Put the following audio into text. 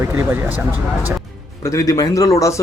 केली पाहिजे अशी आमची इच्छा आहे. प्रतिनिधी महेंद्र लोढा.